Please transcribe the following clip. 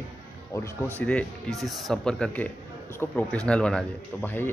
और उसको सीधे किसी से संपर्क करके उसको प्रोफेशनल बना दिए। तो भाई।